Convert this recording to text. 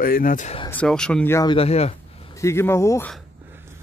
Erinnert. Ist ja auch schon ein Jahr wieder her. Hier gehen wir hoch.